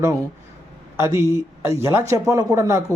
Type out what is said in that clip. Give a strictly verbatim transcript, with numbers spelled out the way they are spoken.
అది అది ఎలా చెప్పాలో కూడా నాకు.